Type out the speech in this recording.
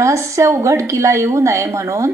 रहस्य उघडकीला येऊ नये म्हणून.